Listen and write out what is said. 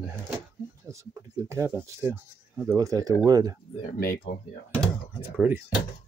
They have some pretty good cabinets too. Oh, they look like they're wood. They're maple, yeah. Yeah, that's pretty.